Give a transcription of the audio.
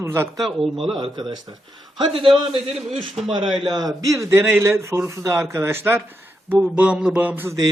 Uzakta olmalı arkadaşlar. Hadi devam edelim 3 numarayla bir deneyle sorusu da arkadaşlar. Bu bağımlı bağımsız.